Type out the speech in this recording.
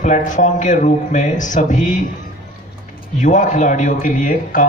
Platform के रूप में सभी युवा खिलाड़ियों के लिए काम।